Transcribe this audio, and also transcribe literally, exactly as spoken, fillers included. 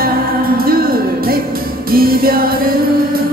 둘, 셋. 이별은.